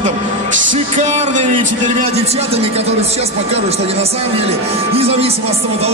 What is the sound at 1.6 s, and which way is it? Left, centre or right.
Speech, right.